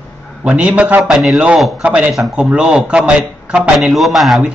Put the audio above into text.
วันนี้เมื่อเข้าไปในโลกเข้าไปในสังคมโลกเข้าไปในรั้วมหาวิท